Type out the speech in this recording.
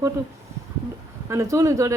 ખોટું. અને જૂની જોડે.